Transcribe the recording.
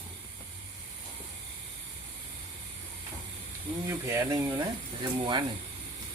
มีอยู่แผลหนึ่งอยู่นะจะม้วนนี่